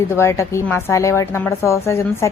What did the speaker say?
ഇതുമായിട്ടൊക്കെ ഈ മസാലയുമായിട്ട് നമ്മുടെ സോസേജ് ഒന്ന്.